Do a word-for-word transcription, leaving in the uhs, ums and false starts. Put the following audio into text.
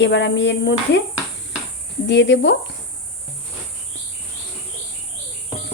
এবার আমি এর মধ্যে দিয়ে দেব।